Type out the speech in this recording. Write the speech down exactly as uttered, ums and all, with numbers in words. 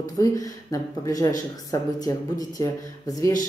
Вы на, по ближайших событиях будете взвешивать.